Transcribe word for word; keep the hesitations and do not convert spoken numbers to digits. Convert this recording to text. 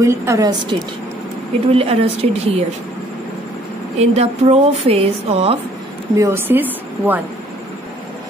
Will arrest it. It will arrest it here in the prophase of meiosis one.